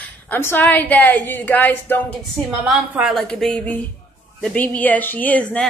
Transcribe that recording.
I'm sorry that you guys don't get to see my mom cry like a baby. The baby as she is now.